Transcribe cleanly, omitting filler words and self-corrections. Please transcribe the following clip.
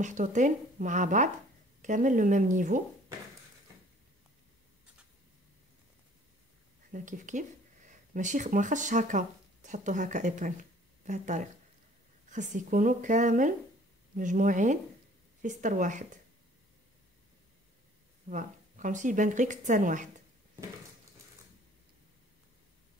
محطوطين مع بعض كامل le même niveau. هنا كيف كيف، ماشي ما خصش هكا تحطوا هكا épingle بهذه الطريقة، خص يكونوا كامل مجموعين في سطر واحد. Voilà، comme si يبان غير كتان واحد.